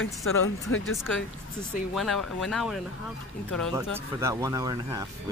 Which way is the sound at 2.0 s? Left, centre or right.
Centre.